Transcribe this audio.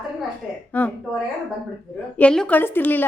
ಅಷ್ಟೇ, 8:30ಗೆ ಬಂದ್ಬಿಡ್ತಿದ್ರು. ಎಲ್ಲೂ ಕಳಿಸ್ತಿರ್ಲಿಲ್ಲ.